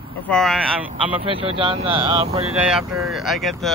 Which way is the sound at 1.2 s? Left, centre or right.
Centre.